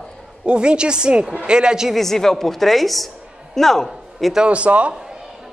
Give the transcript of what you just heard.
O 25, ele é divisível por 3? Não. Então eu só